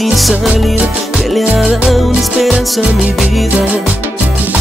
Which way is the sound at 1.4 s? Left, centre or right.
Right.